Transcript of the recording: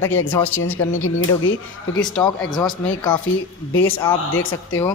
कि exhaust change करने की नीड होगी, क्योंकि स्टॉक एग्जॉस्ट में ही काफ़ी बेस आप देख सकते हो।